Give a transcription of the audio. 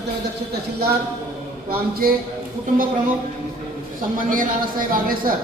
दक्ष तहसीलदार व आमचे कुटुंब प्रमुख सन्माननीय नानासाहेब आगळे सर.